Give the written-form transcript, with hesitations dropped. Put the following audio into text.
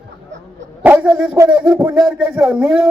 పైసలు తీసుకొని వేసి పుణ్యానికి వేసినారు. మేమే.